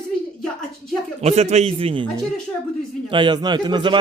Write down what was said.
Оце твої извинения. А через що я буду извиняться? А я знаю, ти хочеш, називала.